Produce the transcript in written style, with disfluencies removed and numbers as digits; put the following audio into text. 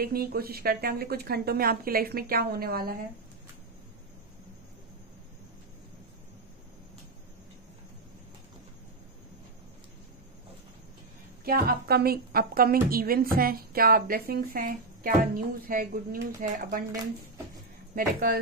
देखने की कोशिश करते हैं अगले कुछ घंटों में आपकी लाइफ में क्या होने वाला है। क्या अपकमिंग इवेंट्स हैं, क्या ब्लेसिंग्स हैं, क्या न्यूज है, गुड न्यूज है, अबंडेंस, मिरेकल्स।